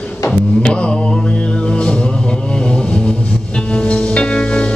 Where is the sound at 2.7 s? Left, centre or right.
Centre.